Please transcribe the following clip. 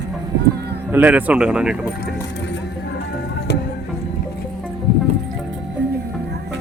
നല്ല രസമുണ്ട് കാണാനായിട്ട് മൊത്തത്തിൽ.